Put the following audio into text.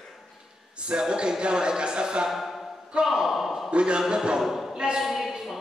Sɛ wokenkan a, ɛkasa fa God. Onyankopɔn. Let's read it from